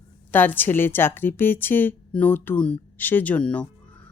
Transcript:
তার ছেলে চাকরি পেয়েছে নতুন, সেজন্য।